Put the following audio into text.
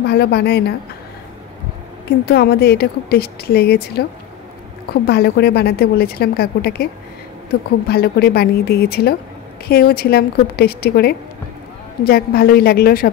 ভালো বানায় না, কিন্তু আমাদের এটা খুব টেস্টি লেগেছিলো। খুব ভালো করে বানাতে বলেছিলাম কাকুটাকে, তো খুব ভালো করে বানিয়ে দিয়েছিল, খেয়েও ছিলাম খুব টেস্টি করে। যাক, ভালোই লাগলো সব।